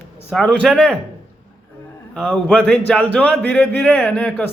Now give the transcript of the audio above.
સારું છે ને? હા, ઊભા થઈને ચાલજો હા, ધીરે ધીરે અને.